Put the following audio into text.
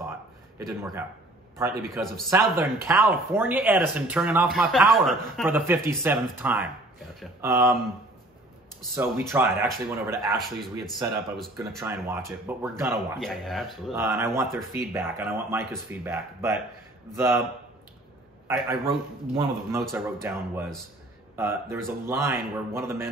Thought. It didn't work out. Partly because of Southern California Edison turning off my power for the 57th time. Gotcha. So we tried. I actually went over to Ashley's. We had set up. I was going to try and watch it, but we're going to watch it. Yeah, absolutely. And I want their feedback, and I want Micah's feedback. But I wrote, one of the notes I wrote down was there was a line where one of the men